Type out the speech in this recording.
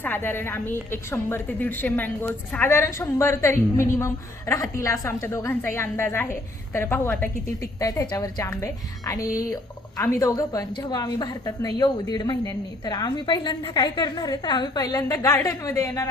साधारण आम्ही एक 100 ते 150 मँगोज, साधारण 100 तरी मिनिमम राहतील असं आमच्या दोघांचाही अंदाज आहे. तर पाहू आता किती टिकतायत ह्याच्यावरचे आंबे. आणि आम्ही दोघं पण जेव्हा आम्ही भारतात येऊ 1.5 महिन्यांनी, तर आम्ही पहिल्यांदा काय करणार आहे, तर आम्ही पहिल्यांदा गार्डनमध्ये येणार.